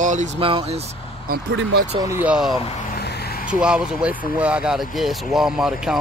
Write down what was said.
All these mountains. I'm pretty much only 2 hours away from where I got to get. It's a Walmart account.